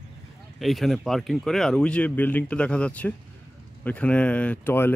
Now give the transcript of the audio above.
এইখানে পার্কিং করে। আর ওই যে বিল্ডিংটা দেখা যাচ্ছে ওইখানে টয়লেট।